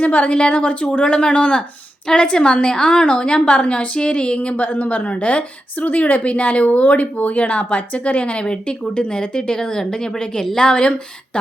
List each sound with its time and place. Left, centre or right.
0.0 s a woman's voice: left